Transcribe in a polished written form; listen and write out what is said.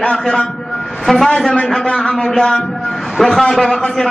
الآخرة، ففاز من أطاع مولاه وخاب وخسر.